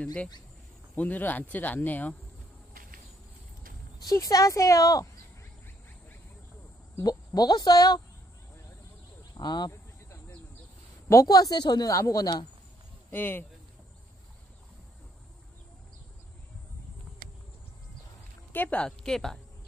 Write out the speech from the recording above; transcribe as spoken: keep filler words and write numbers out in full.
근데 오늘은 앉지를 않네요. 식사하세요. 뭐, 먹었어요? 아, 먹고 왔어요. 저는 아무거나. 예. 깨밭, 깨밭.